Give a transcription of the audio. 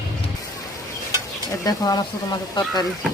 দেখো আমার ছোটো মাছের তরকারি।